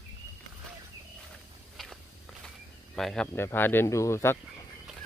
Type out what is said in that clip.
ไปครับเดี๋ยวพาเดินดูสัก